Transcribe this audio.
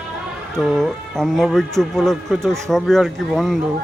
তো অম্বুবাচী উপলক্ষে তো সবই আর কি বন্ধ।